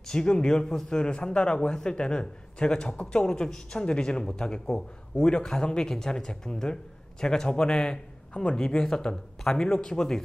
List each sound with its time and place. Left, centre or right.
0.0 s speech: centre
8.3 s a man's voice: left
8.5 s speech: centre